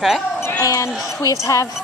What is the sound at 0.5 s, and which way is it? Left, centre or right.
Speech, left.